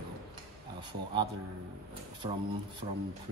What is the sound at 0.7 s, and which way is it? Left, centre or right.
Speech, centre.